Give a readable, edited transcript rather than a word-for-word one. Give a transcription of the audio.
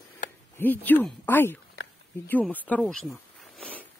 Идем, ай, идем осторожно.